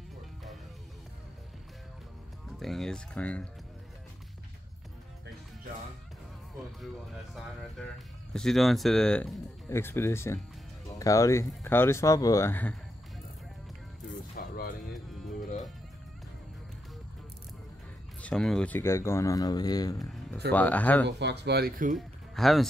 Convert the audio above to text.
The thing is clean. Thanks to John pulling through on that sign right there. What you doing to the Expedition? Coyote swap or what? He was hot rodding it and blew it up. Show me what you got going on over here. Turbo Fox body coupe. I haven't.